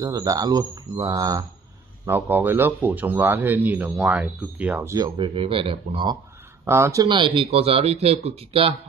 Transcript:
Rất là đã luôn, và nó có cái lớp phủ chống lóa cho nên nhìn ở ngoài cực kỳ ảo diệu về cái vẻ đẹp của nó. Chiếc này thì có giá retail cực kỳ cao.